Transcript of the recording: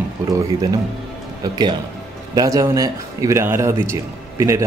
പുരോഹിതനും ഒക്കെയാണ്. രാജാവിനെ ഇവർ ആരാധിച്ചിരുന്നു. പിന്നെ.